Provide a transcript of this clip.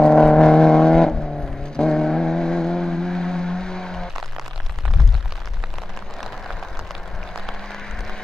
(no speech)